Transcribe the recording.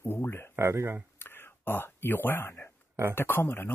Ugle. Ja, det gør jeg. Og i rørene, der kommer der